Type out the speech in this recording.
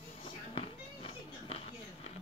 It's amazing up here.